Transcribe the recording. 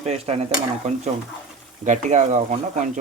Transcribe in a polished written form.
Paste అనేది మనం కొంచెం గట్టిగా కాకుండా కొంచెం.